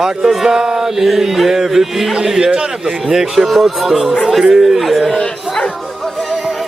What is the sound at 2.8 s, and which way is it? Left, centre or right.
Mantra, centre.